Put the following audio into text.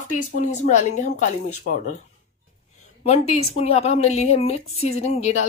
Tea spoon ही इसमें डालेंगे हम काली मिर्च पाउडर। 1 टीस्पून यहाँ पर हमने ली है मिक्स सीजनिंग, ये डाल।